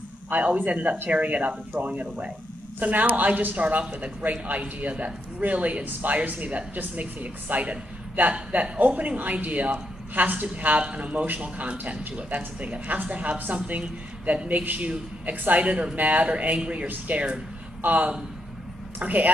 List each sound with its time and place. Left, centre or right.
0.3 s a man's voice: right